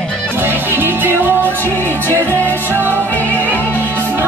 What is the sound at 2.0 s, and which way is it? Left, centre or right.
Music, left.